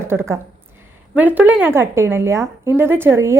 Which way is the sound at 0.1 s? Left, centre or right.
Centre.